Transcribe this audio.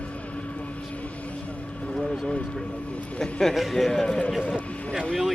The weather's always great like this. Yeah. Yeah, we only.